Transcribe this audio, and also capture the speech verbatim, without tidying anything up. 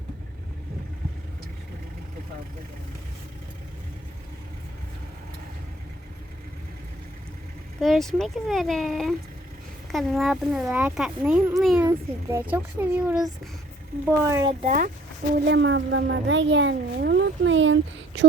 Konuşma dedim, çok fazla geldi. Görüşmek üzere. Kanala abone olmayı, like atmayı unutmayın. Sizleri çok seviyoruz. Bu arada Buğlem ablama da gelmeyi unutmayın. Çok